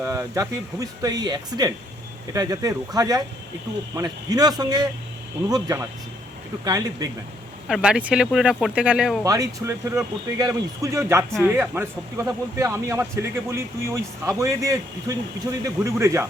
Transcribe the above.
যাতে ভবিষ্যতে এই অ্যাক্সিডেন্ট এটা যাতে রোখা যায়, একটু মানে বিনয়ের সঙ্গে অনুরোধ জানাচ্ছি, একটু কাইন্ডলি দেখবেন। আর বাড়ির ছেলেপুলেরা পড়তে গেলে বাড়ির ছেলে ফেলে পড়তে গেলে এবং স্কুল যে যাচ্ছে, মানে সত্যি কথা বলতে আমি আমার ছেলেকে বলি তুই ওই সাবওয়ে দিয়ে পিছন পিছন দিকে ঘুরে ঘুরে যা।